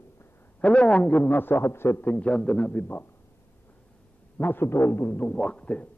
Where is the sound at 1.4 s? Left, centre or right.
Left.